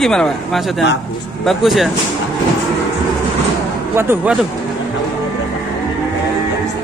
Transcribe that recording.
Gimana Pak maksudnya? Bagus. Bagus ya? Waduh, waduh.